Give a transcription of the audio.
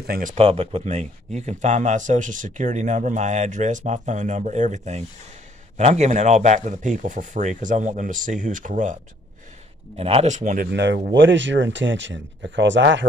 Everything is public with me. You can find my social security number, my address, my phone number, everything. But I'm giving it all back to the people for free because I want them to see who's corrupt. And I just wanted to know, what is your intention? Because I heard